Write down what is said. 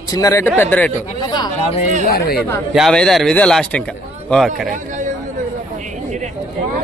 చిన్న రేటు, పెద్ద rate? 55, 65. 55, 65 last ఇంకా. Okay, right.